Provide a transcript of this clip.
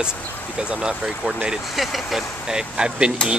Because I'm not very coordinated. But hey, I've been eating.